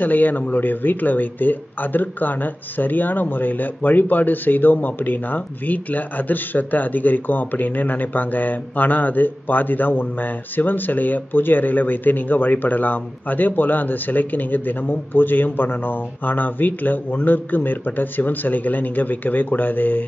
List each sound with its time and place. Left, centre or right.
0.0 s speech: left